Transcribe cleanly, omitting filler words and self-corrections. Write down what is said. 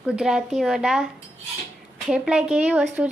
ગુજરાતીઓના થેપલા એક એવી વસ્તુ.